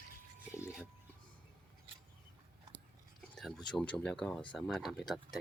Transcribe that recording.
เห็นไหมครับ ท่านผู้ชมชมแล้วก็สามารถนำไปตัดแต่ง